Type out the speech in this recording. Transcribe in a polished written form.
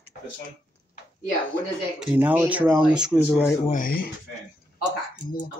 This one? Yeah, what is it? Okay, now it's around the screw the right way. Fan. Okay. And we'll